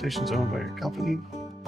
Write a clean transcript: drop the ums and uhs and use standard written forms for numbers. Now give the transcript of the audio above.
Stations owned by your company.